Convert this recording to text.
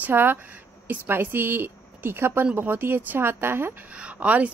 अच्छा स्पाइसी तीखापन बहुत ही अच्छा आता है। और।